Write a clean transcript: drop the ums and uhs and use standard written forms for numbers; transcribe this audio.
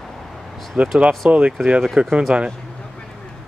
Just lift it off slowly because you have the cocoons on it.